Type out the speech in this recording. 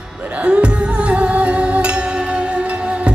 But I